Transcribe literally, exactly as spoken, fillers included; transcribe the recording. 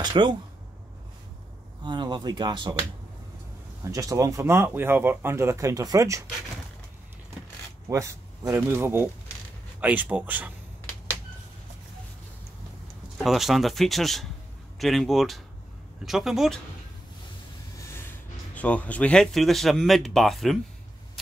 Gas grill and a lovely gas oven. And just along from that we have our under the counter fridge with the removable ice box. Other standard features, draining board and chopping board. So as we head through, this is a mid bathroom.